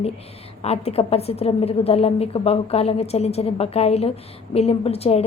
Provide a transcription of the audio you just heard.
ఆర్థిక పరిస్థితుల మెరుగుదల, మీకు బహుకాలంగా చెల్లించని బకాయిలు చెల్లింపులు చేయడం.